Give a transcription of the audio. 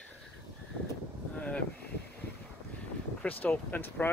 Crystal Enterprise.